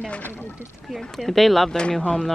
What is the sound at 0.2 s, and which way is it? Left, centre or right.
Speech, left.